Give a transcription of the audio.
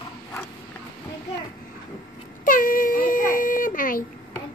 Bye.